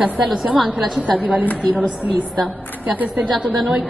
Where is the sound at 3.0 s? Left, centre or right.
Right.